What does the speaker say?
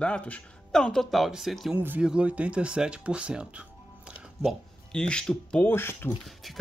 Dá um total de 101,87%. Bom, isto posto, fica